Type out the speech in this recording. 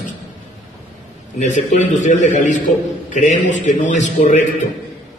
En el sector industrial de Jalisco creemos que no es correcto.